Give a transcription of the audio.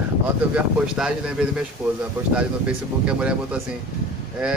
Ontem eu vi a postagem e lembrei da minha esposa. A postagem no Facebook, a mulher botou assim: